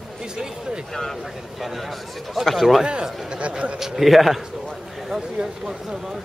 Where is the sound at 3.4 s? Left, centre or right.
Right.